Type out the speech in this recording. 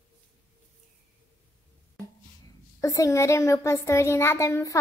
O Senhor é meu pastor e nada me falta.